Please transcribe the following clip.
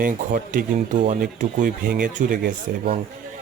ঘরটি কিন্তু অনেকটুকুই ভেঙে চুরে গেছে এবং।